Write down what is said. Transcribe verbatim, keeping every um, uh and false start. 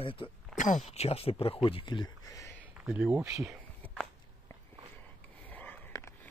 Это частный проходик или, или общий.